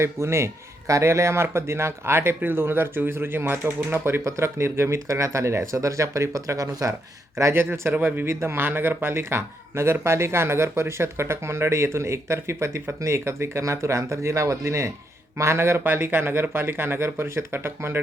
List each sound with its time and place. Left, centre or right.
0.0 s speech: right
7.3 s speech: right